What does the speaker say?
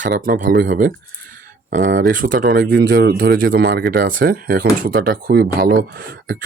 খারাপ না, ভালোই হবে। আর এই সুতাটা অনেকদিন ধরে যেহেতু মার্কেটে আছে, এখন সুতাটা খুবই ভালো।